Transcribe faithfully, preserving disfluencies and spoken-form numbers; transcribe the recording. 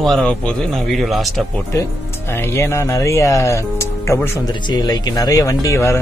வாரம் ஆக போது நான் வீடியோ லாஸ்ட்டாக போட்டு, ஏன்னா நிறைய ட்ரபுள்ஸ் வந்துருச்சு. லைக் நிறைய வண்டி வர.